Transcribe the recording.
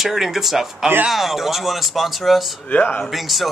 Charity and good stuff. Yeah, don't you want to sponsor us? Yeah. We're being so